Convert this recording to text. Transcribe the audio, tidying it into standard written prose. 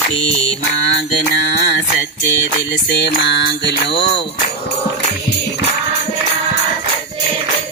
भी मांगना सच्चे दिल से मांग लो।